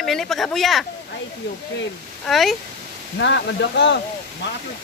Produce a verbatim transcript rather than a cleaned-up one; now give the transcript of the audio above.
Ini paghabuya. Ay, si Yokim. Ay. Na, manda ka.